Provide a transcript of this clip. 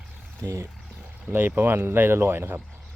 นี่ไร่ประมาณไร่ละ100นะครับ